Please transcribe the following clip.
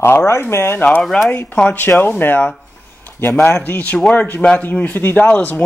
All right, man. All right, Poncho. Now, you might have to eat your words. You might have to give me $50.